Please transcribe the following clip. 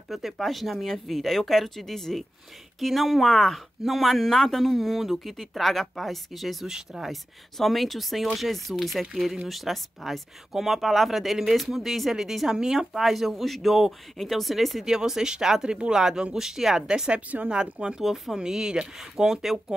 Para eu ter paz na minha vida? Eu quero te dizer que não há nada no mundo que te traga a paz que Jesus traz. Somente o Senhor Jesus é que ele nos traz paz. Como a palavra dele mesmo diz, ele diz: a minha paz eu vos dou. Então, se nesse dia você está atribulado, angustiado, decepcionado com a tua família, com o teu